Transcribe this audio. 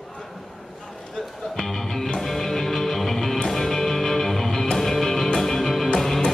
(no speech)